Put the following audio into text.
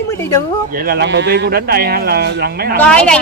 Mới đi được. Vậy là lần đầu tiên cô đến đây hay là lần mấy lần? Coi đây.